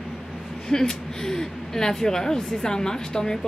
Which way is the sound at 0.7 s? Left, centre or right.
Centre.